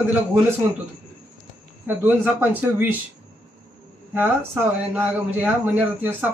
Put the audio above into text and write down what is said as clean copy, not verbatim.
त्याला घोणस म्हणतो. ह्या दोन सापांचे विष ह्या नाग म्हणजे ह्या मन्यार जातीच्या साप.